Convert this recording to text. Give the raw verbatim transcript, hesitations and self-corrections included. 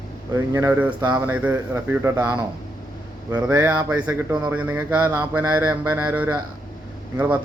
ഇങ്ങനെ ഒരു സ്ഥാപനം ഇത് റെപ്യൂട്ടഡ് ആണോ? വെറുതെ ആ പൈസ കിട്ടുമെന്ന് പറഞ്ഞ് നിങ്ങൾക്ക് ആ നാൽപ്പതിനായിരം എൺപതിനായിരം ഒരു നിങ്ങൾ പത്ത്.